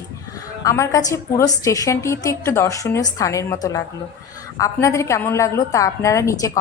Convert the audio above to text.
আমার কাছে পুরো স্টেশনটিতে একটু দর্শনীয় স্থানের মতো লাগলো। আপনাদের কেমন লাগলো তা আপনারা নিচে।